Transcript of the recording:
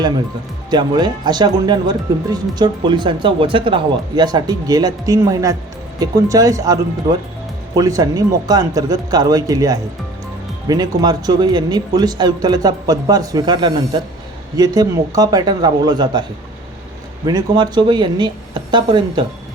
मिळतं. त्यामुळे अशा गुंड्यांवर पिंपरी चिंचवड पोलिसांचा वचक राहावा यासाठी गेल्या 3 महिन्यात 39 आरोपींवर पोलिसांनी मोक्का अंतर्गत कारवाई केली आहे. विनयकुमार चौबे यांनी पोलीस आयुक्तालयाचा पदभार स्वीकारल्यानंतर येथे मोक्का पॅटर्न राबवला जात आहे. विनयकुमार चौबे यांनी आत्तापर्यंत.